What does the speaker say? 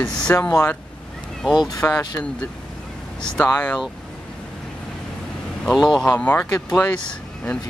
Somewhat old-fashioned style Aloha Marketplace, and if